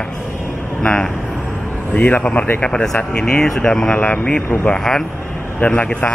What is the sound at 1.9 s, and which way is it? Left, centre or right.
Speech, left.